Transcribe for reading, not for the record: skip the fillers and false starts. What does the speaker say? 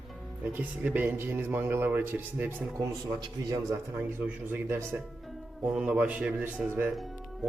Yani kesinlikle beğeneceğiniz mangalar var içerisinde. Hepsinin konusunu açıklayacağım zaten. Hangisi hoşunuza giderse onunla başlayabilirsiniz ve